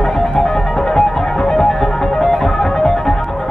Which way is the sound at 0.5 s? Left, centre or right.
Centre.